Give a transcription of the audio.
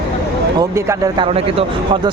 অগ্নিকাণ্ডের কারণে কিন্তু হযরত।